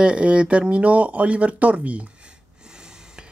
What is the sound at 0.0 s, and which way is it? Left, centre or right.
Speech, right.